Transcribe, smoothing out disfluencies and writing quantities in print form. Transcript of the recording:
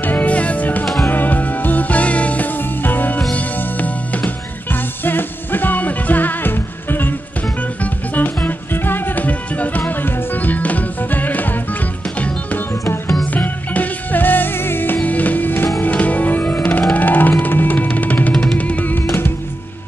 And tomorrow will bring you memories. I can't recall my time. Because I get a picture of all of yesterday. Yesterday I can't. It's happened.